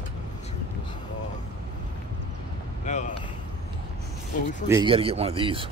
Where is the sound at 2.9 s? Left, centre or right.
Left.